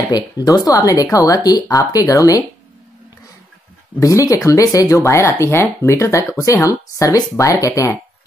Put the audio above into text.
पे। दोस्तों, आपने देखा होगा कि आपके घरों में बिजली के खंभे से जो वायर आती है मीटर तक, उसे हम सर्विस वायर कहते हैं।